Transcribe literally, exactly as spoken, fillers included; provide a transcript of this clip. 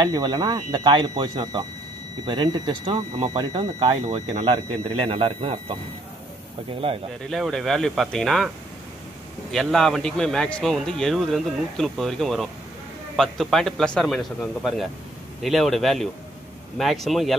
Value வரலன்னா இந்த coil போயிடுச்சுன்னு அர்த்தம். இப்போ ரெண்டு டெஸ்ட்டும் நம்ம பண்ணிட்டோம். இந்த காயில் ஓகே, நல்லா இருக்குது, இந்த ரிலே நல்லா இருக்குன்னு அர்த்தம். ஓகேங்களா? இந்த ரிலேவோட வேல்யூ பார்த்தீங்கன்னா எல்லா வண்டிக்குமே மேக்ஸிமம் வந்து எழுபதுலேருந்து நூற்றி முப்பது வரைக்கும் வரும். பத்து point plus R minus இருக்கும். இங்கே பாருங்கள், ரிலேவோட வேல்யூ மேக்ஸிமம்.